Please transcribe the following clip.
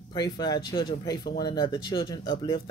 Pray for our children. Pray for one another. Children, uplift.